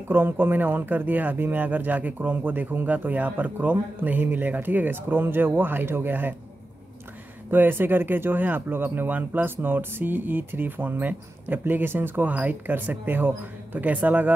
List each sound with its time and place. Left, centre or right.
0.1 s speech: right
7.5 s speech: right